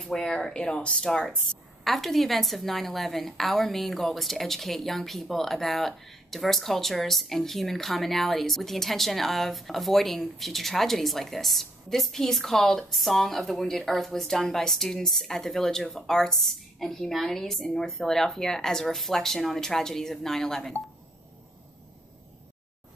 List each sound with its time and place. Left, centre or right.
0.0 s speech: centre
1.4 s a woman's voice: centre